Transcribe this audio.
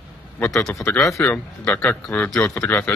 Вот эту фотографию, да, как делать фотографию.